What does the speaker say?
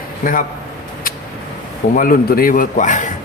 นะครับ ผมว่ารุ่นตัวนี้ work กว่า